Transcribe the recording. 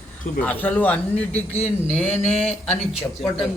అసలు అన్నిటికీ నేనే అని చెప్పటం.